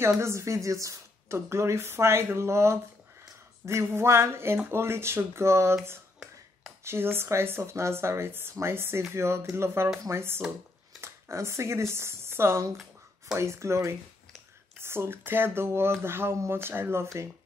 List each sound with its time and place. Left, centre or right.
0.0 s speech: right